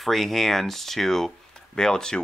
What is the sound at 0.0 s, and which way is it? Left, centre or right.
Speech, centre.